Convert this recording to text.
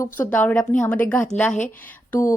तूपसुद्धा already आपण ह्यामध्ये घातलं आहे. तूप.